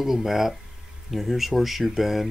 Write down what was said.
Google Map, here's Horseshoe Bend.